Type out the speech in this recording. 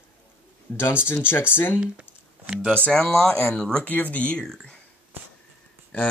Dunston checks in, The Sandlot, and Rookie of the Year.